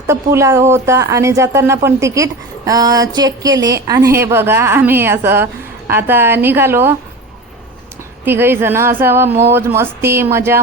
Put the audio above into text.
तर पूल होता आणि जाताना पण तिकीट चेक केली. आणि हे बघा, आम्ही असं आता निघालो तिघही जण, असं मौज मस्ती मजा.